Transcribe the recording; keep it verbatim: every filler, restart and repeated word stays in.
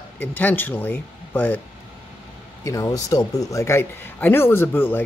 Intentionally, but, you know, it was still bootleg. I, I knew it was a bootleg.